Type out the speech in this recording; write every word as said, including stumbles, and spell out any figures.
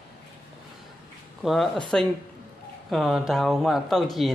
ကိုကအစိမ့်အာဒါအောင်မှတောက်ကြည့်။